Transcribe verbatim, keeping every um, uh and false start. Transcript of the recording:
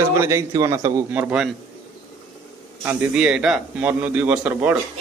ବୋଲେ ଯାଇଥିବ ନା ସବୁ ମୋର୍ ଭଏନ୍। ଆଉ ଦିଦି ଏଇଟା ମୋର୍ ନୁ ଦୁଇ ବର୍ଷର ବଡ଼।